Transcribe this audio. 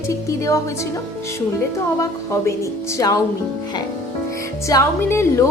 ঠিক কি দেওয়া হয়েছিল শুনলে তো অবাক হবেনই, চাউমিন। হ্যাঁ, চাউমিনের লোভ।